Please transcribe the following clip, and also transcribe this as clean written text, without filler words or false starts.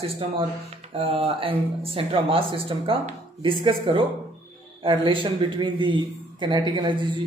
System और centre of mass system का discuss करो, relation between the kinetic energy.